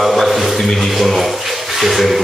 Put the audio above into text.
Qua tutti mi dicono che sempre.